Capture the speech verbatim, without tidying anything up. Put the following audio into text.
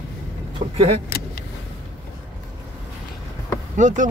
¿Por qué? No tengo.